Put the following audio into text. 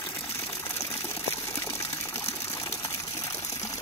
(no speech)